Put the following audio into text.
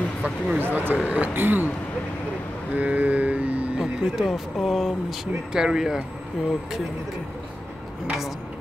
Fakino is not a operator of all machine carrier. Okay. No.